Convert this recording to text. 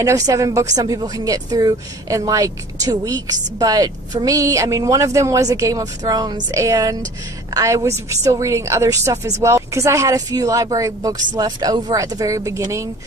I know 7 books some people can get through in like 2 weeks, but for me, I mean, one of them was a Game of Thrones, and I was still reading other stuff as well because I had a few library books left over at the very beginning.